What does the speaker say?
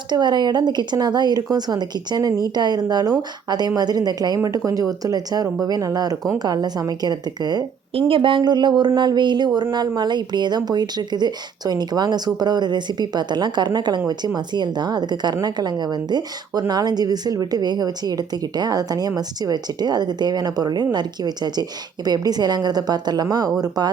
First வர இடம் இந்த கிச்சனாக தான் இருக்கும். ஸோ அந்த கிச்சனை நீட்டாக இருந்தாலும் அதே மாதிரி இந்த கிளைமேட்டு கொஞ்சம் ஒத்துழைச்சா ரொம்பவே நல்லாயிருக்கும் காலைல சமைக்கிறதுக்கு. இங்கே பெங்களூரில் ஒரு நாள் வெயில், ஒரு நாள் மழை, இப்படியே தான் போயிட்டுருக்குது. ஸோ இன்றைக்கி வாங்க சூப்பராக ஒரு ரெசிபி பார்த்தலாம். கருணக்கிழங்கு வச்சு மசியல் தான். அதுக்கு கருணக்கிழங்கை வந்து ஒரு 4-5 விசில் விட்டு வேக வச்சு எடுத்துக்கிட்டேன். அதை தனியாக மசிச்சு வச்சுட்டு அதுக்கு தேவையான பொருளையும் நறுக்கி வச்சாச்சு. இப்போ எப்படி செய்யலாங்கிறத பார்த்தரலாமா? ஒரு